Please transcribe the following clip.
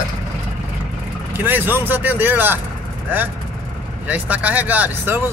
Que nós vamos atender lá, né? Já está carregado. Estamos